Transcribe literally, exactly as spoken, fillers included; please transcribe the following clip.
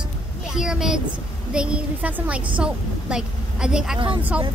Pyramids, thingies. We found some like salt, like I think I call them salt.